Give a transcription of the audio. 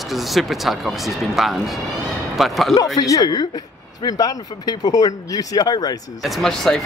Because the Supertuck obviously has been banned. But not for you. It's been banned for people in UCI races. It's much safer.